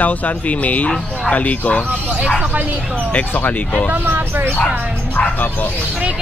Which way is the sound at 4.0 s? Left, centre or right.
Right.